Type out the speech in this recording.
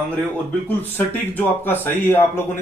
मांग रहे हो और बिल्कुल सटीक जो आपका सही है आप लोगों ने।